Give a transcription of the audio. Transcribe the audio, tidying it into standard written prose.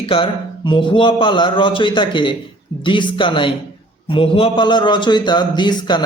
মহুয়াপালার রচয়িতাকে? দ্বিজ কানাই। মহুয়াপালার রচয়িতা দ্বিজ কানাই।